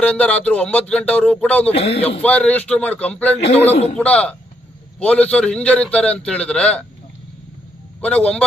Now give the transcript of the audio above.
ರಾತ್ರಿ 9 ಗಂಟೆವರೆಗೂ ಕೂಡ ಒಂದು FIR register ಮಾಡಿ ಕಂಪ್ಲೇಂಟ್ ತಗೊಳಕ್ಕೂ ಕೂಡ ಪೊಲೀಸರು ಹಿಂಜರಿತಾರೆ ಅಂತ ಹೇಳಿದ್ರೆ, ಕೊನೆಗೆ 9.